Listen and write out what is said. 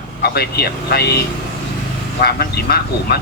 เอาไปเทียบใส่ ว่ามันสิมาอู้มา